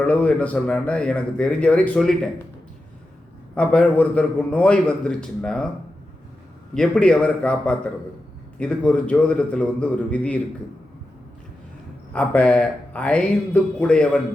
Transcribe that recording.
ஓரளவு என்ன சொல்கிறேன்னா, எனக்கு தெரிஞ்ச வரைக்கும் சொல்லிட்டேன். அப்போ ஒருத்தருக்கு நோய் வந்துருச்சுன்னா எப்படி அவரை காப்பாற்றுறது? இதுக்கு ஒரு ஜோதிடத்தில் வந்து ஒரு விதி இருக்குது. அப்போ 5 குடையவன்.